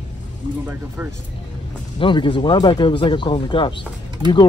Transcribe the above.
You go back up first. No, because when I back up, it's like I'm calling the cops. You go.